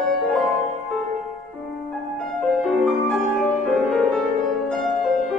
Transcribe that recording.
(no speech)